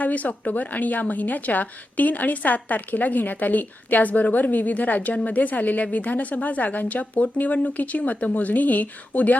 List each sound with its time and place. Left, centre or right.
0.0 s a woman's voice: left